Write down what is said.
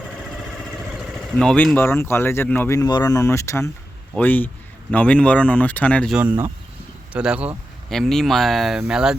নবীনবরণ, কলেজের নবীনবরণ অনুষ্ঠান, ওই নবীনবরণ অনুষ্ঠানের জন্য। তো দেখো এমনি মেলা।